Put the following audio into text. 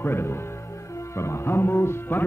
Incredible. From a humble sputter.